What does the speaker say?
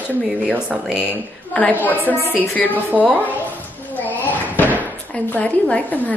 A movie or something. And I bought some seafood before. I'm glad you like them, honey.